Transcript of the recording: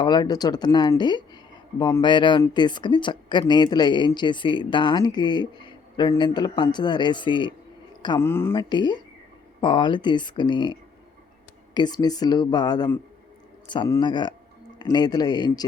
రవ్వ లడ్డు చుడుతున్నా అండి. బొంబాయి రవ్వని తీసుకుని చక్కగా నేతిలో వేయించేసి దానికి రెండింతలు పంచదార వేసి కమ్మటి పాలు తీసుకుని కిస్మిస్లు, బాదం సన్నగా నేతిలో వేయించి.